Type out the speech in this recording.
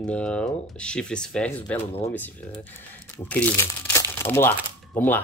Não. Chifres Férreos, belo nome. Incrível. Vamos lá, vamos lá.